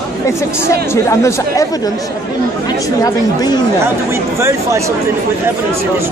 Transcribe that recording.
It's accepted, and there's evidence of him actually having been there. How do we verify something with evidence in history?